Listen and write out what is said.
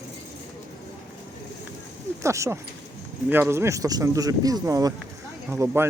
Ну, та що? Я розумію, що ще не дуже пізно, але глобально.